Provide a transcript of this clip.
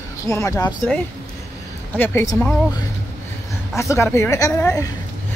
One of my jobs today. I get paid tomorrow. I still gotta pay rent out of that.